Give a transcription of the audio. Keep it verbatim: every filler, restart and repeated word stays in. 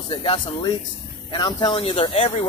That got some leaks, and I'm telling you, they're everywhere.